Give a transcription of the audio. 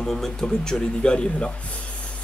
Momento peggiore di carriera.